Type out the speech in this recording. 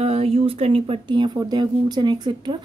use करनी पड़ती हैं for their goods and etcetera.